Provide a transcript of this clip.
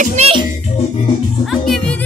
Me. I'll give you.